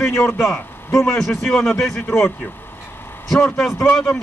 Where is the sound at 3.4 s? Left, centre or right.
Centre.